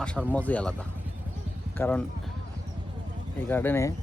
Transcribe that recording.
আসার মজাই আলাদা, কারণ এই গার্ডেনে।